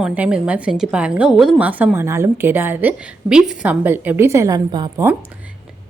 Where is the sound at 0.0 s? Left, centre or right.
Centre.